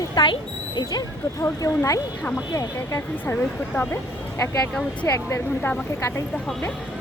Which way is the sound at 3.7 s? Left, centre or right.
Left.